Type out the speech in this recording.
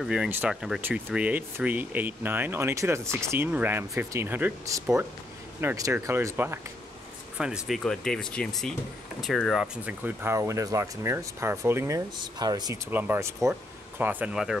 Reviewing stock number 238389 on a 2016 Ram 1500 Sport, and our exterior color is black. You find this vehicle at Davis GMC. Interior options include power windows, locks and mirrors, power folding mirrors, power seats with lumbar support, cloth and leather.